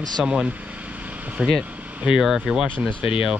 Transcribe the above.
Someone, I forget who you are if you're watching this video.